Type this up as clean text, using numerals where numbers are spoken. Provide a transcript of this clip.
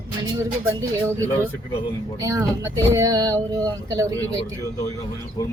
ಮನೆವರೆಗೂ ಬಂದು ಹೋಗಿದ್ರು. ಸಿಕ್ಕರೆ ಅದೊಂದು ಇಂಪಾರ್ಟೆಂಟ್. ಮತ್ತೆ ಅವರು ಅಂಕಲ್ ಅವರಿಗೆ ಭೇಟಿ. ಅಂತ ಅವ್ರಿಗೆ ಫೋನ್.